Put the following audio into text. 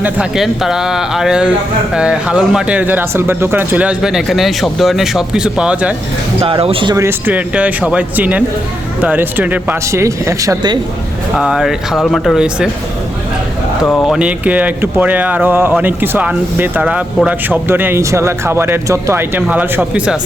থাকেন তারা আর হালাল মার্টের যে রাসেল ভাইয়ের দোকানে চলে আসবেন। এখানে সব ধরনের সব কিছু পাওয়া যায়। তার অবশ্যই সবাই রেস্টুরেন্টে সবাই চিনেন, তার রেস্টুরেন্টের পাশেই একসাথে আর হালাল মার্টটা রয়েছে। তো অনেক একটু পরে আরও অনেক কিছু আনবে তারা, প্রোডাক্ট সব ধরনের ইনশাল্লাহ, খাবারের যত আইটেম হালাল সব কিছু আছে।